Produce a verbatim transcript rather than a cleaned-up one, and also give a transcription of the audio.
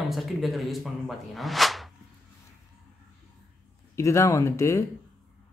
நம்ம circuit பிரேக்கரை use பண்ணணும்னு பார்த்தீங்கன்னா, இதுதான் வந்துட்டு.